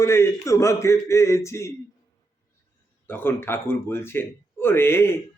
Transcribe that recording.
করে তোমাকে পেয়েছি। তখন ঠাকুর বলছেন, ওরে।